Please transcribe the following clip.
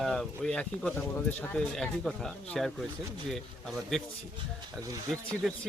ওই একই কথা, ওনাদের সাথে একই কথা শেয়ার করেছেন যে আমরা দেখছি, একদম দেখছি দেখছি।